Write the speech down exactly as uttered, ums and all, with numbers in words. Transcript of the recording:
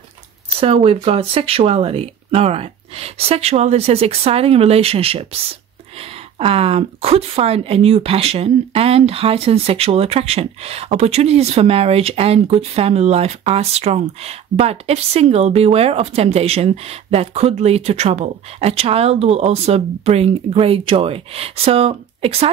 So we've got sexuality. All right. Sexuality says exciting relationships. Um, could find a new passion and heighten sexual attraction. Opportunities for marriage and good family life are strong. But if single, beware of temptation that could lead to trouble. A child will also bring great joy. So exciting.